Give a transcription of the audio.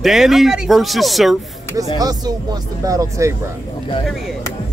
Danny versus Surf. Miss Hustle wants to battle Tay Roc. Okay. Period.